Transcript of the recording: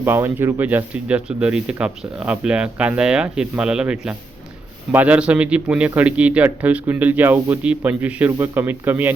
5200 रुपये जास्तीत जास्त दर इथे कापस आपल्या कांदा या शेतमालाला भेटला. बाजार समिती पुणे खडकी इथे 28 क्विंटलची आवक होती. 2500 रुपये कमीत कमी आणि.